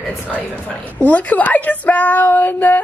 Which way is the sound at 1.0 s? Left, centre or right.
Left.